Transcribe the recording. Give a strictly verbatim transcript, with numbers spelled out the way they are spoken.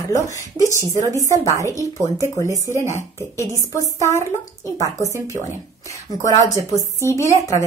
Decisero di salvare il ponte con le sirenette e di spostarlo in Parco Sempione. Ancora oggi è possibile attraversare